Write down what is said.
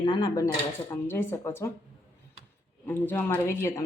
નાના બનાવ્યા છે, તમે જોઈ શકો છો. અને જો અમારો વિડીયો તમને